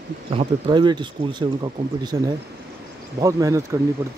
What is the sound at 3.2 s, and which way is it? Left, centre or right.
Speech, centre.